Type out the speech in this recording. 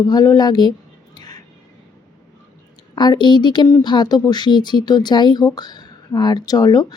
ভালো লাগে। আর এই দিকে আমি ভাতও বসিয়েছি, তো যাই হোক, আর চলো।